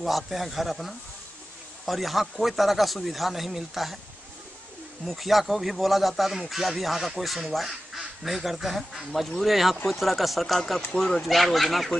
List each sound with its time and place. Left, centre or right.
0.0 s speech: centre
5.0 s speech: centre